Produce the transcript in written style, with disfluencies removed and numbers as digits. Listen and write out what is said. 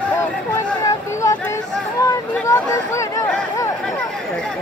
Come on, giraffe, you got this. Come on, you got this. Look, do it, do it.